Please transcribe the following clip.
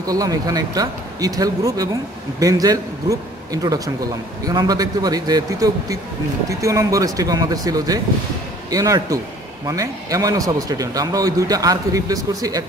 করলাম, এখানে একটা ইথাইল গ্রুপ এবং benzyl group introduction করলাম। এখানে আমরা দেখতে পারি যে তৃতীয় নম্বর স্টেপ আমাদের ছিল যে NR2, মানে অ্যামাইনো সাবস্টিটিউয়েন্ট। আমরা ওই দুইটা আরকে রিপ্লেস করছি।